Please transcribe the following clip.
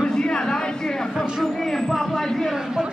Друзья, давайте пошумим, поаплодируем.